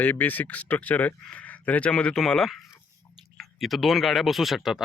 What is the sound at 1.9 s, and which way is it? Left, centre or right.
Speech, centre.